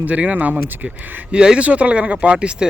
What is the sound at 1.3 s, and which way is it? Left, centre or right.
Speech, centre.